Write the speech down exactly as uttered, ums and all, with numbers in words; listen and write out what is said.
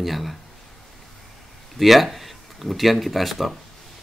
Menyala. Gitu ya. Kemudian kita stop.